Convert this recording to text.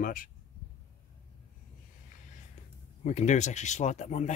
Much. What we can do is actually slide that one back.